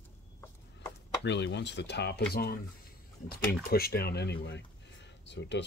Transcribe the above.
Really, once the top is on, it's being pushed down anyway, so it doesn't.